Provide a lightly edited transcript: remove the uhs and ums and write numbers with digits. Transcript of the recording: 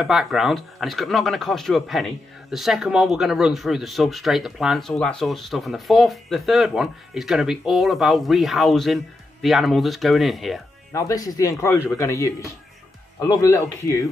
Background, and it's not going to cost you a penny. The second one, we're going to run through the substrate, the plants, all that sort of stuff. And the third one is going to be all about rehousing the animal that's going in here. Now, this is the enclosure we're going to use. A lovely little cube.